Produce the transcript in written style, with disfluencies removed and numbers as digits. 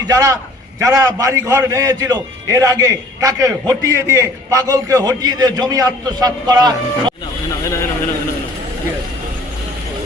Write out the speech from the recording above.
যারা যারা বাড়িঘর ভেঙেছিল এর আগে, তাকে হটিয়ে দিয়ে, পাগলকে হটিয়ে দিয়ে জমি আত্মসাৎ করা। ঠিক আছে।